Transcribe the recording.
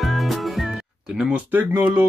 Tenemos tecnología.